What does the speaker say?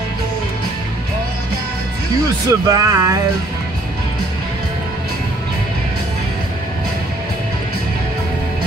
You survive.